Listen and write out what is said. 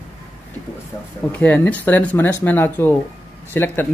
Kipu sel sel. Okay, Needs Talent Management a chu selected.